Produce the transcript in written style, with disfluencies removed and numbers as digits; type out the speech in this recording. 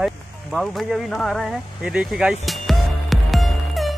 बाबू भैया भी नहा रहे हैं, ये देखिए गाइस।